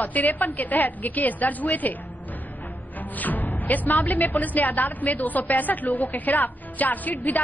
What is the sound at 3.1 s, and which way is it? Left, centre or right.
A woman's voice, left.